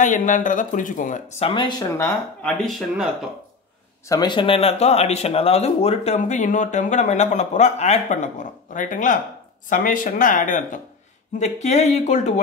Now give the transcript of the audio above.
என்னன்றதை புரிஞ்சுக்கோங்க. சமேஷன்னா அடிஷன் அர்த்தம். சமேஷன்னா என்ன அர்த்தம்? அடிஷன். அதாவது ஒரு டேர்முக்கு இன்னொரு டேர்முக்கு நம்ம என்ன பண்ண போகிறோம்? ஆட் பண்ண போகிறோம். ரைட்டுங்களா? சமேஷன்னா ஆடுன்னு அர்த்தம். இந்த k equal to